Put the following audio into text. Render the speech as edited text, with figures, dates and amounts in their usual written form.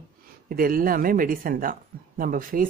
இது எல்லாமே மெடிசன் தான். நம்ம ஃபேஸ்.